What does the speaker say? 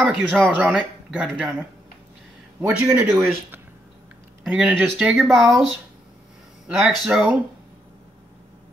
Barbecue sauce on it. Got vagina. What you're going to do is, you're going to just take your balls, like so.